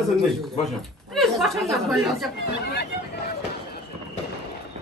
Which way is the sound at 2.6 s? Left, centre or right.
Left.